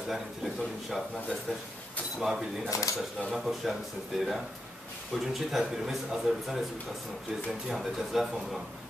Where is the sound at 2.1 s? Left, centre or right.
Centre.